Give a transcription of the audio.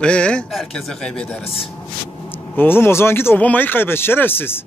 Herkese kaybederiz. Oğlum o zaman git Obama'yı kaybet şerefsiz.